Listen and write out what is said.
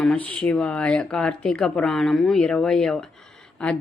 నమః శివాయ. కార్తీక పురాణము 20వ.